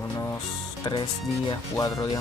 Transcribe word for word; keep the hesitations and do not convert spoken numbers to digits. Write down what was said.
Unos tres días, cuatro días.